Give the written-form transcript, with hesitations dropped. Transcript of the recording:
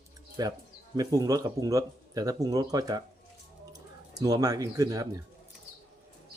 แบบไม่ปรุงรสกับปรุงรสแต่ถ้าปรุงรสก็จะ นัวมากยิ่งขึ้นนะครับเนี่ย